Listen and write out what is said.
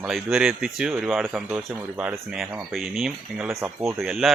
നമ്മളെ ഇതുവരെ എത്തിച്ച് ഒരുപാട് സന്തോഷം, ഒരുപാട് സ്നേഹം. അപ്പോൾ ഇനിയും നിങ്ങളുടെ സപ്പോർട്ട് എല്ലാ.